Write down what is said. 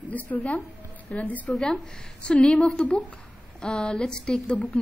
This program, run this program. So name of the book, let's take the book.